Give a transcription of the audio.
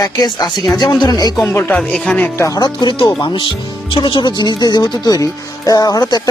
Package আছে কিনা। যেমন ধরুন এই কম্বলটার এখানে একটা হঠাৎ করে তো মানুষ ছোট ছোট জিনিস দিয়ে যেহেতু তৈরি, হঠাৎ একটা।